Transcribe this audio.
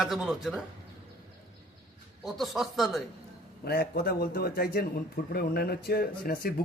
আছে মনে হচ্ছে না, অত সস্তা নয়। মানে এক কথা বলতে চাইছেন, ফুরফুরে উন্নয়ন হচ্ছে সেনাশ্রীর।